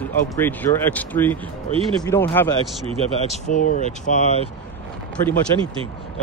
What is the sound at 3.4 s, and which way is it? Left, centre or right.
Speech, left.